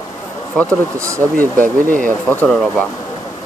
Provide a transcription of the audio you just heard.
فترة السبي البابلي هي الفترة الرابعة.